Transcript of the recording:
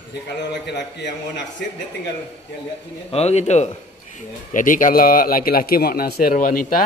Jadi kalau laki-laki yang mau naksir, dia tinggal dia lihat sini aja. Oh gitu. Ya. Jadi kalau laki-laki mau naksir wanita,